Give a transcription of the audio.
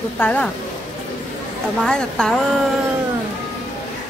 Tus tais na, mas haib tas tas.